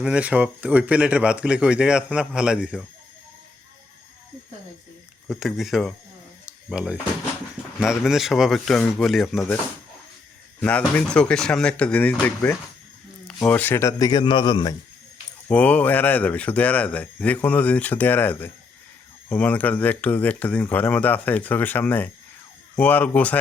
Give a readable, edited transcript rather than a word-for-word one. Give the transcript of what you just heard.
মানে সব ওই প্লেটের ভাতগুলো কি ওই জায়গায় আছে না ফালাই দিছো? প্রত্যেক দিছো, ভালো হয়েছে। নাজমিনের স্বভাব একটু আমি বলি আপনাদের। নাজমিন চোখের সামনে একটা জিনিস দেখবে, ও সেটার দিকে নজর নাই, ও এড়ায় যাবে, শুধু এড়ায় যায়, যে কোনো জিনিস শুধু এড়ায় যায়। ও মনে করেন যে একটা দিন ঘরের মধ্যে আছে চোখের সামনে, ও আর গোছায়।